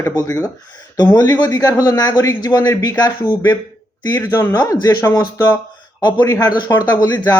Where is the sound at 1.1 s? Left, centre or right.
Left.